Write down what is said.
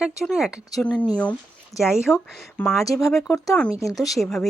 একজনের এক একজনের নিয়ম। যাই হোক, মা যেভাবে করতো আমি কিন্তু সেভাবে।